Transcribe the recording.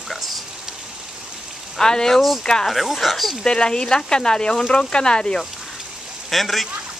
Arehucas. Arehucas. De las Islas Canarias, un ron canario. Henrik.